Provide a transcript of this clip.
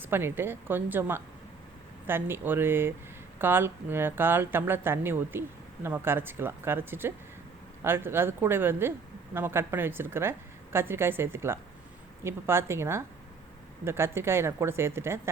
பண்ணிவிட்டு கொஞ்சமாக தண்ணி, ஒரு கால் டம்ளர் தண்ணி ஊற்றி நம்ம கரைச்சிக்கலாம். கரைச்சிட்டு அது கூட வந்து நம்ம கட் பண்ணி வச்சுருக்கிற கத்திரிக்காய் சேர்த்துக்கலாம். இப்போ பார்த்தீங்கன்னா இந்த கத்திரிக்காயை நான் கூட சேர்த்துட்டேன்.